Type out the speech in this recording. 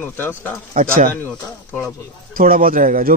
होता है उसका। अच्छा। नहीं होता, थोड़ा बहुत। थोड़ा बहुत रहेगा। जो।